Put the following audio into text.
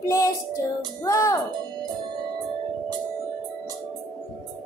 Place to go.